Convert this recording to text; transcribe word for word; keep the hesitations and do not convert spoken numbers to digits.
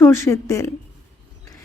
সর্ষের তেল।